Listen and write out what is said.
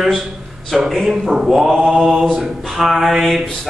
So aim for walls and pipes.